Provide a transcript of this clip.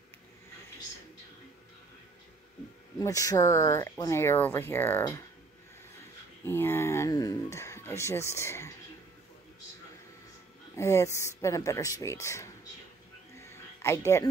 mature when they are over here. And it's been a bittersweet. I didn't.